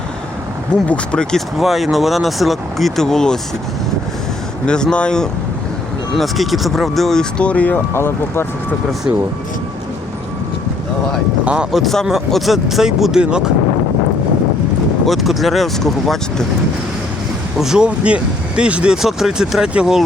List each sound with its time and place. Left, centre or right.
0.9 s speech: centre
1.5 s speech: centre
4.6 s speech: centre
7.9 s speech: left
11.4 s speech: centre
11.8 s speech: centre
15.0 s speech: centre
17.6 s speech: centre